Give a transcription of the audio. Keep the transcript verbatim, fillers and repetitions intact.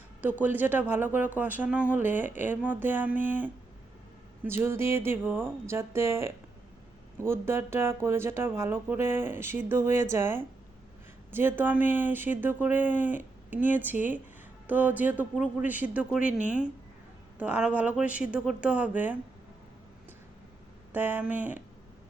তো কলিজাটা ভালো করে কষানো হলে এর মধ্যে আমি ঝোল দিয়ে দিব, যাতে গুদ্দাটা কলিজাটা ভালো করে সিদ্ধ হয়ে যায়। যেহেতু আমি সিদ্ধ করে নিয়েছি, তো যেহেতু পুরোপুরি সিদ্ধ করিনি, তো আরও ভালো করে সিদ্ধ করতে হবে, তাই আমি।